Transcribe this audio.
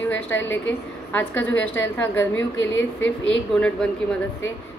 Hair style लेके। आज का जो हेयर स्टाइल था गर्मियों के लिए सिर्फ एक डोनट बन की मदद से।